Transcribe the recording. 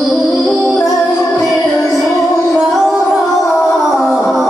زمرا.